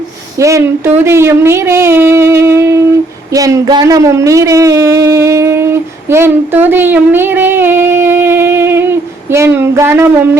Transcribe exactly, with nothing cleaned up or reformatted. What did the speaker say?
என் துதியும் நீரே, என் கனமும் நீரே. என் துதியும் நீரே, என் கனமும்.